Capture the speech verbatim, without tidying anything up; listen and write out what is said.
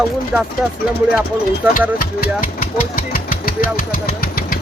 ऊन जास्त असल्यामुळे आपण उसाचा रस पिऊया, पौष्टिक. बघूया उसाचा रस.